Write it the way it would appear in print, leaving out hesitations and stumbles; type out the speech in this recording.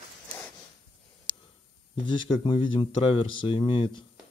Здесь, как мы видим, траверса имеет